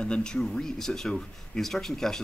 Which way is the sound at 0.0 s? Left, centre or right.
Centre.